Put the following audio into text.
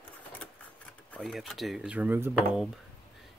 All you have to do is remove the bulb.